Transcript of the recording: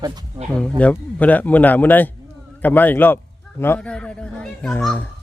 เดี๋ยวเพิ่นมื้อหน้ามื้อใดกลับมาอีกรอบเนาะ โดยโดยโดย